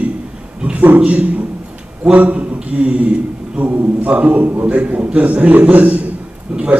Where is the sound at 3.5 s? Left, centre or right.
Right.